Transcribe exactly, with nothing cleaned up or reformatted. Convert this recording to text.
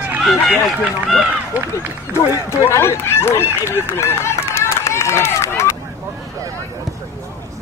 Jordan, Jordan, eightieth minute winner.